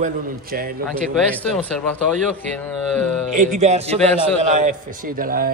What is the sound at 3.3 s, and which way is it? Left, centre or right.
Speech, right.